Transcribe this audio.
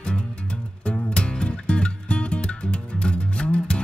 (no speech)